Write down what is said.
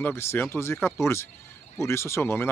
1914, por isso seu nome.